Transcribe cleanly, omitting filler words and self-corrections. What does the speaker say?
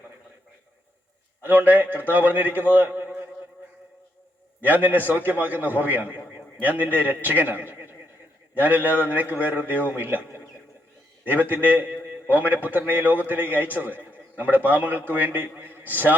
അതുകൊണ്ട് കർത്താവ് പറഞ്ഞിരിക്കുന്നത്, ഞാൻ നിന്നെ സൗഖ്യമാക്കുന്ന യഹോവയാണ്, ഞാൻ നിന്റെ രക്ഷകനാണ്, ഞാനല്ലാതെ നിനക്ക് വേറൊരു ദൈവവുമില്ല. ദൈവത്തിന്റെ ഓമനപുത്രനെ ഈ ലോകത്തിലേക്ക് അയച്ചത് നമ്മുടെ പാപങ്ങൾക്ക് വേണ്ടി.